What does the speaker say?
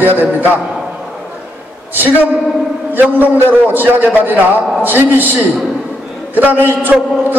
해야 됩니다. 지금 영동대로 지하개발이나 GBC, 그 다음에 이쪽.